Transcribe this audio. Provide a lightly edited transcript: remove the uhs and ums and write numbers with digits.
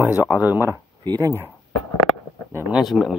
Ngoài giọ rơi mất rồi, phí thế nhỉ. Để ngay trên miệng.